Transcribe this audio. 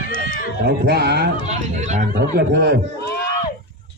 เสาขวา ทางของกระโพ